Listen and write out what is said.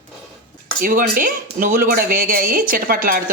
ఇవిగోండి నువ్వులు కూడా వేగాయి, చిటపట్లాడుతున్నాయి.